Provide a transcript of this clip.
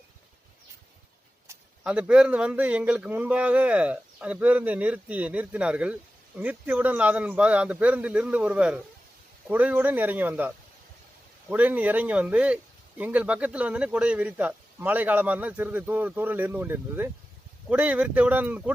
அந்த பேருந்து வந்து எங்களுக்கு முன்பாக அந்த பேருந்தை நிறுத்தினார்கள். நிறுத்தியவுடன் அந்த பேருந்தில் இருந்து ஒருவர் குடையுடன் இறங்கி வந்தார். குடையின் இறங்கி வந்து எங்கள் பக்கத்தில் வந்து குடையை விரித்தார். மழை காலமாக இருந்தால் சிறிது தூறல் இருந்து கொண்டிருந்தது. குடையை விரித்தவுடன்.